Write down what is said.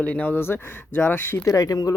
In-house আছে। যারা শীতের আইটেমগুলো।